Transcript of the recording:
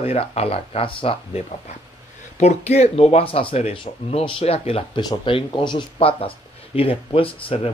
A la casa de papá. ¿Por qué no vas a hacer eso? No sea que las pisoteen con sus patas y después se